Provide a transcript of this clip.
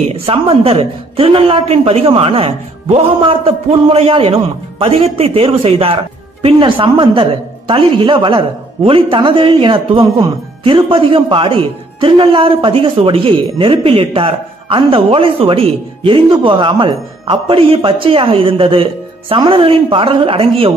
சம்பந்தர் திருநள்ளாற்றின் பதிகமான போகமார்த்த பூன்முலையால் எனும் பதிகத்தை தேர்வு செய்தார். பின்னர் சம்பந்தர் தளிர் இளவலர் ஒளி தனதெழில் என துவங்கும் திருப்பதிகம் பாடி திருநள்ளாறு பதிக சுவடியை நெருப்பில் இட்டார். அந்த ஓலை சுவடி எரிந்து போகாமல் அப்படியே பச்சையாக இருந்தது. சமணர்களின் பாடல்கள் அடங்கிய